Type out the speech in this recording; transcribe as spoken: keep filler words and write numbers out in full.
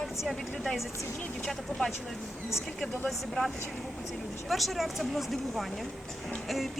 Реакція від людей за ці дні, дівчата побачили, наскільки вдалося зібрати, чи відгукуються люди? Перша реакція була здивування. Е,